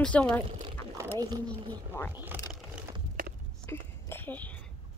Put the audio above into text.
I'm still right. I'm not raising anymore. Okay.